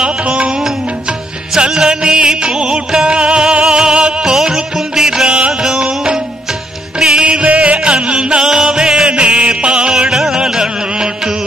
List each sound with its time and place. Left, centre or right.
0.0 s music: right
0.5 s music: centre